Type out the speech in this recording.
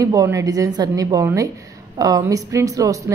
బాగున్నాయి డిజైన్స్ అన్నీ బాగున్నాయి. మిస్ప్రింట్స్లో వస్తున్నాయి.